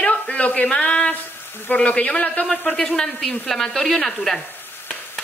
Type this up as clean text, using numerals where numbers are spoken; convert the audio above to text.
Pero lo que más, por lo que yo me lo tomo es porque es un antiinflamatorio natural.